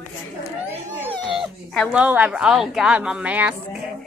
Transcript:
Hello, oh God, my mask.